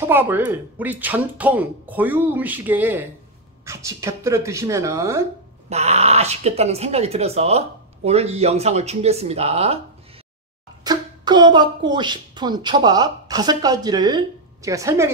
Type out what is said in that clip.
초밥을 우리 전통 고유 음식에 같이 곁들여 드시면은 맛있겠다는 생각이 들어서 오늘 이 영상을 준비했습니다. 특허받고 싶은 초밥 5가지를 제가 설명해.